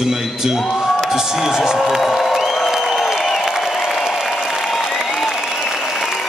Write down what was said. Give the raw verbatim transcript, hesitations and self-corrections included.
Tonight to, to see us and support.